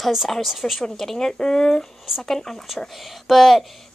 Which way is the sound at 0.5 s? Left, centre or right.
Centre.